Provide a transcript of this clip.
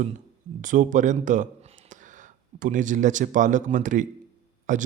जोपर्यंत पुणे जिल्ह्याचे पालकमंत्री.